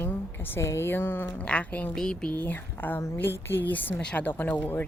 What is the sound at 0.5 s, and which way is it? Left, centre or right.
A woman's voice, left.